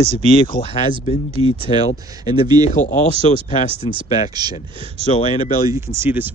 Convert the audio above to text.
This vehicle has been detailed, and the vehicle also has passed inspection. So Annabelle, you can see this